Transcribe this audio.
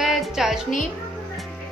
चाशनी।